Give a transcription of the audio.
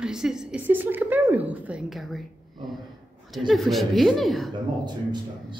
Is this like a burial thing, Gary? Oh, I don't know if we should be in here. They're more tombstones.